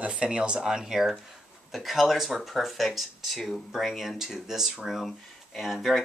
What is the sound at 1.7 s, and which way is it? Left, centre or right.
Speech, centre.